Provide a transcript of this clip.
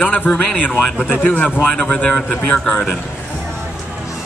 Don't have Romanian wine, but they do have wine over there at the beer garden.